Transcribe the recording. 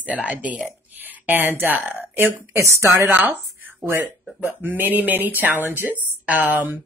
That I did. And it started off with many, many challenges.